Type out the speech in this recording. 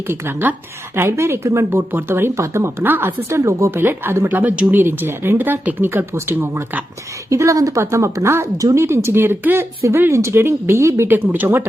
கேட்குறாங்க. Railway recruitment board பொறுத்தவரையும் பார்த்தோம் அப்படின்னா assistant loco pilot, அது மட்டும் இல்லாமல் ஜூனியர் இன்ஜினியர், ரெண்டு தான் டெக்னிக்கல் போஸ்டிங் உங்களுக்கு. இதுல வந்து பார்த்தோம் அப்படின்னா junior இன்ஜினியருக்கு civil engineering BE BTech முடிச்சவங்க.